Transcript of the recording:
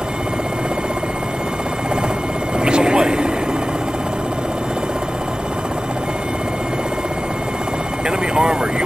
Missile away. Enemy armor.